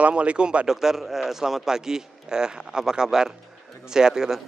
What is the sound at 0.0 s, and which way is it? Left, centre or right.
Speech, right.